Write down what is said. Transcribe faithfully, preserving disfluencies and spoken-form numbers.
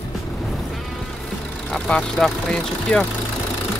A parte da frente aqui, ó.